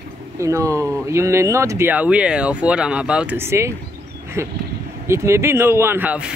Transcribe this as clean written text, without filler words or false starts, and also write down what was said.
You know, you may not be aware of what I'm about to say. It may be no one have